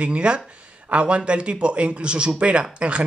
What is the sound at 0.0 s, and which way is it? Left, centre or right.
Speech, right.